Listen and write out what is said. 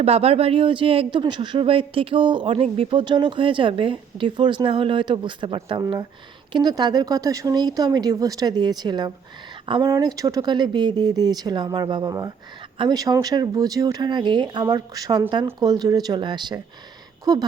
বাবার বাড়িও যে একদম শ্বশুরবাড়ির থেকেও অনেক বিপজ্জনক হয়ে যাবে, ডিভোর্স না হলে হয়তো বুঝতে পারতাম না। কিন্তু তাদের কথা শুনেই তো আমি ডিভোর্সটা দিয়েছিলাম। আমার অনেক ছোটোকালে বিয়ে দিয়ে দিয়েছিল আমার বাবা মা। আমি সংসার বুঝে ওঠার আগে আমার সন্তান কোল জুড়ে চলে আসে। খুব।